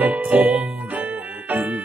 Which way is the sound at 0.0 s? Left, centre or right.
Right.